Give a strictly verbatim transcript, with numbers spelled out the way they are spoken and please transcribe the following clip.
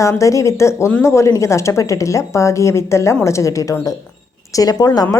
നാംദാരി വിത്ത് ഒന്നുപോലും എനിക്ക് നഷ്ടപ്പെട്ടിട്ടില്ല. പാകിയ വിത്തെല്ലാം മുളച്ച് കിട്ടിയിട്ടുണ്ട്. ചിലപ്പോൾ നമ്മൾ.